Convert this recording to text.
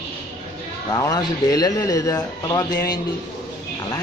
రావణాసురుడు ఏలాడా లేదా? తర్వాత ఏమైంది? అలా.